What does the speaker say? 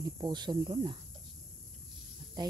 Hipuson ron ah. Atay.